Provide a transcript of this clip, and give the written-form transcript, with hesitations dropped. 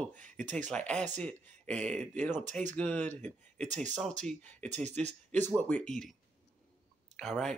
It tastes like acid. It don't taste good. It tastes salty. It tastes this. It's what we're eating. All right.